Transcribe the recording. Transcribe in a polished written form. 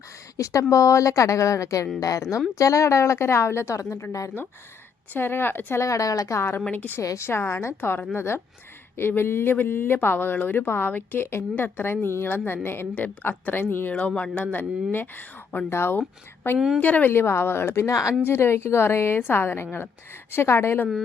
ഇഷ്ടംപോലെ കടകളൊക്കെ ഉണ്ടായിരുന്നു. ചില കടകളൊക്കെ രാവിലെ തുറന്നിട്ടുണ്ടായിരുന്നു. ചില ചില കടകളൊക്കെ 6 മണിക്ക് ശേഷമാണ് തുറന്നത്. ഈ വലിയ വലിയ പാവകൾ, ഒരു പാവയ്ക്ക് എന്റെ അത്രയും നീളം തന്നെ, എന്റെ അത്രയും നീളവും വണ്ണം തന്നെ ഉണ്ടാവും. ഭയങ്കര വലിയ പാവകൾ. പിന്നെ 5 രൂപയ്ക്ക് കുറേ സാധനങ്ങൾ. പക്ഷെ കടയിലൊന്നും.